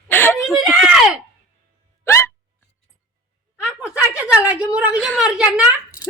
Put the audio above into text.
রিমি রে, আর কোথায় কে জ্বালা যে মুরগি মর যান না।